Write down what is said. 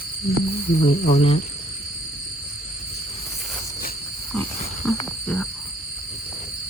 นี่ออกเนี่ย เกือบ